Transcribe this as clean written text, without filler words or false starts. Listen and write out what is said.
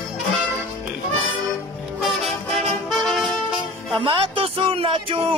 Ama tusunachu.